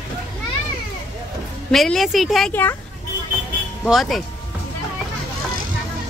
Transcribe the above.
मेरे लिए सीट है क्या? बहुत है.